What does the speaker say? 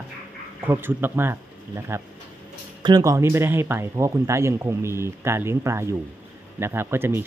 ครบชุดมากๆนะครับ เครื่องกรองนี้ไม่ได้ให้ไปเพราะว่าคุณตายังคงมีการเลี้ยงปลาอยู่นะครับ ก็จะมี